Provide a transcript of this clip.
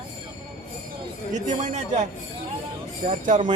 किती महिन्याच्या आहे? 4-4 महिने.